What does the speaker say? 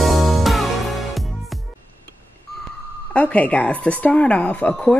Okay guys, to start off, of course